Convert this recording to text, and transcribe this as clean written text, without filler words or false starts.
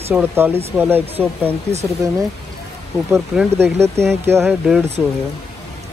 148 वाला 135 रुपये में। ऊपर प्रिंट देख लेते हैं क्या है, 150 है।